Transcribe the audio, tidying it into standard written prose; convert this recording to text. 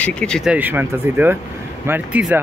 És egy kicsit el is ment az idő, már.